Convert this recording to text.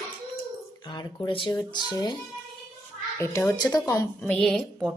আর করেছে হচ্ছে, এটা হচ্ছে তো কম ইয়ে।